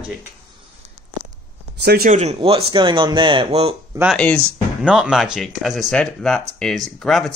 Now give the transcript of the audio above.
Magic. So children, what's going on there? Well, that is not magic. As I said, that is gravity.